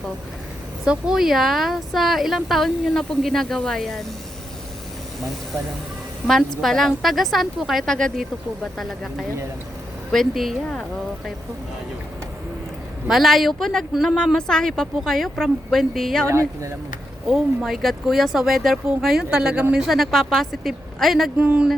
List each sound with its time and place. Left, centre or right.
0.9 s speech: centre
6.2 s speech: centre
13.1 s speech: centre
16.3 s speech: right
17.2 s speech: centre
21.3 s speech: centre